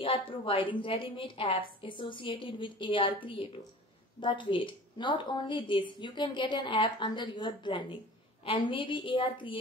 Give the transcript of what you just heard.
Are providing ready-made apps associated with ARCreato. But wait, not only this, you can get an app under your branding, and maybe AR